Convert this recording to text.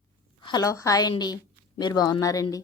Hello hi అండి, మీరు బాగున్నారండి?